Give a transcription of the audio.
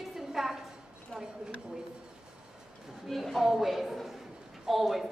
In fact, not including boys. We always, always.